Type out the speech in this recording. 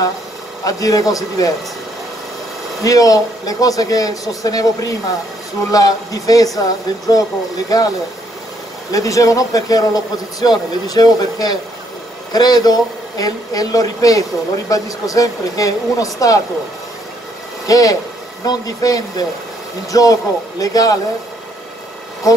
A dire cose diverse. Io le cose che sostenevo prima sulla difesa del gioco legale le dicevo non perché ero all'opposizione, le dicevo perché credo, e lo ripeto, lo ribadisco sempre, che uno Stato che non difende il gioco legale